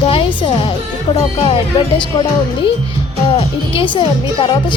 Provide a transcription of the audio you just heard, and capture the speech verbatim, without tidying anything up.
Guys, ఇక్కడ ఒక advantage కూడా ఉంది. ఇన్ కేస్ మీ తర్వాత.